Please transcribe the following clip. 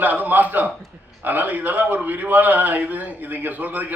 அது மாற்றம். அதனால இதெல்லாம் ஒரு விரிவான இது இங்கே சொல்றதுக்கு.